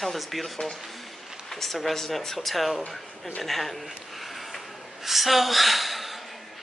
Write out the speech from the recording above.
Hotel is beautiful. It's the Residence Hotel in Manhattan. So.